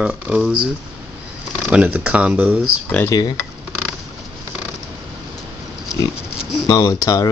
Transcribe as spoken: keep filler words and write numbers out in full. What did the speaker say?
Ozu, one of the combos right here. Momotaro.